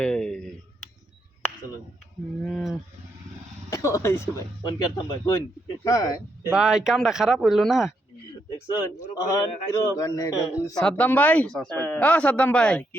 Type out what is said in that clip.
চলো। ওই যে ভাই, কোন করতাম ভাই, কোন? হ্যাঁ। ভাই, কামটা খারাপ হইলো না? দেখছেন অহন কিরম। সাদ্দাম ভাই, ও সাদ্দাম ভাই। কি?